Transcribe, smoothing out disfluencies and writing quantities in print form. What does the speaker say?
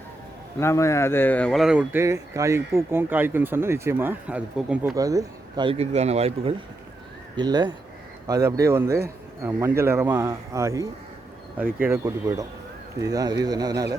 நாம் அதை வளர விட்டு காய் பூக்கும் காய்க்குன்னு சொன்னால் நிச்சயமாக அது பூக்கும் பூக்காது, காய்க்கிறதுக்கான வாய்ப்புகள் இல்லை. அது அப்படியே வந்து மஞ்சள் நிறமாக ஆகி அது கீழே கொட்டி போயிடும். இதுதான் ரீசன். அதனால்.